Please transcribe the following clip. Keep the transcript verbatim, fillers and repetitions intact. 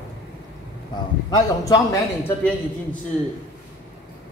啊，那泳装美女这边一定是。